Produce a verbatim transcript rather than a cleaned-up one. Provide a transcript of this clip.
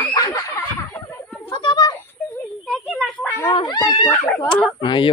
Ayo.